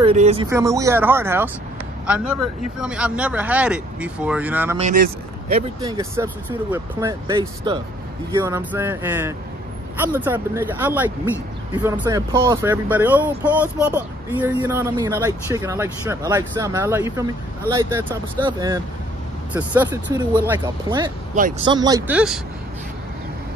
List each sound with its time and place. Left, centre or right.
0.0 s speech: centre
4.7 s speech: right
5.8 s speech: centre
18.4 s speech: centre